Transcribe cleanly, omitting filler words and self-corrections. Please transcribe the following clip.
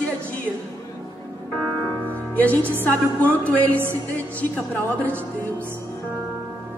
Dia a dia. E a gente sabe o quanto ele se dedica para a obra de Deus.